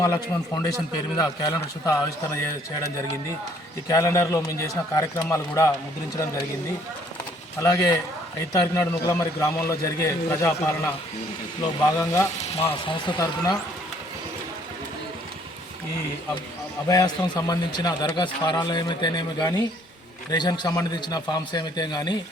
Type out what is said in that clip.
Laxman foundation పేరు మీద calendar సుత ఆవిష్కరణ చేయడం జరిగింది. ఈ క్యాలెండర్లో మేము చేసిన కార్యక్రమాలు కూడా ముద్రించడం జరిగింది. అలాగే 5 తారీఖు నాడు నూకలమర్రి గ్రామంలో జరిగే ప్రజాపాలనలో భాగంగా మా సంస్థ తరఫున ఈ అభయహస్తం సంబంధించిన దరఖాస్తు ఫారాలు ఏమైతేనేమి కానీ, రేషన్కి సంబంధించిన ఫామ్స్ ఏమైతే కానీ.